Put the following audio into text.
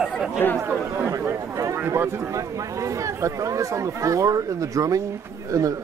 Hey, Batu, I found this on the floor in the drumming, in the